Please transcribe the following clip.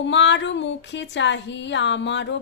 তোমারও মুখে চাহি আমারও।